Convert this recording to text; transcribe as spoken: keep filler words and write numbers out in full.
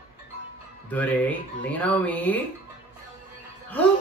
Adorei. Lean On Me.